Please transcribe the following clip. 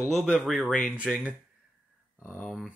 A little bit of rearranging.